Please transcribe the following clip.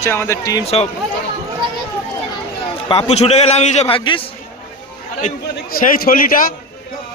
আমাদের টিম সব। পাপ্পু ছুটে গেলাম, এই যে ভাগ্যিস সেই থলিটা।